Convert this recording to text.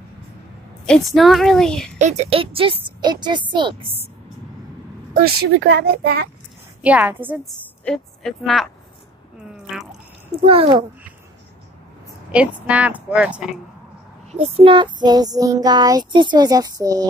It's not really. It just sinks. Oh, should we grab it back? Yeah, because it's not. No. Whoa. It's not working. It's not fizzing, guys. This was a fail.